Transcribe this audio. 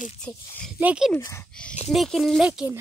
लेकिन लेकिन लेकिन।